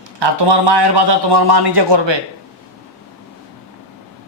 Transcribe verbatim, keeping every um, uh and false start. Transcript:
আর তোমার মায়ের বাজার তোমার মা নিজে করবে।